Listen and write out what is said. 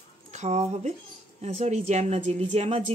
খাওয়া হবে। Sorry, jam না জেলি, জ্যাম আর।